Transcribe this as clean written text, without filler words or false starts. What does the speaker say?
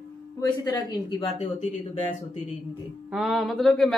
वो इसी तरह की इनकी बातें होती रही, तो बहस होती रही इनकी। हाँ, मतलब कि।